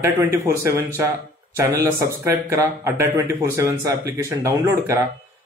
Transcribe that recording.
अड्डा 24/7च्या चॅनलला सबस्क्राईब करा, अड्डा 24/7चं ॲप्लिकेशन डाउनलोड करा.